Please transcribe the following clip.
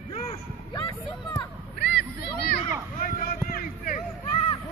Još! Još, super! Ajde, otvori se!